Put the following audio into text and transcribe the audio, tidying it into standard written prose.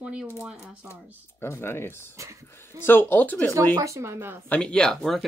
21 SRs. Oh, nice. So ultimately, Just don't question my math. I mean, yeah, we're not.